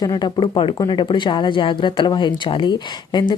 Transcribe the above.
కూర్చునేటప్పుడు, పడుకునేటప్పుడు చాలా జాగ్రత్తలు వహించాలి.